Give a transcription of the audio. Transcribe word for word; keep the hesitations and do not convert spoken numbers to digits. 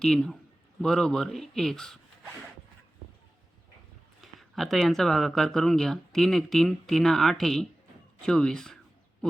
तीन बरोबर एक्स. आता यांचा भागाकार करून घ्या. तीन एक तीन, तीन आठ चोवीस.